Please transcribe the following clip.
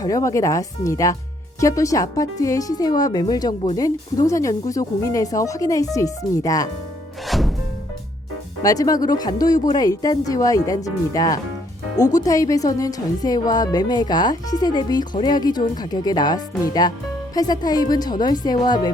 저렴하게 나왔습니다. 기업도시 아파트의 시세와 매물 정보는 부동산연구소 공인에서 확인할 수 있습니다. 마지막으로 반도유보라 1단지와 2단지입니다. 59 타입에서는 전세와 매매가 시세 대비 거래하기 좋은 가격에 나왔습니다. 84 타입은 전월세와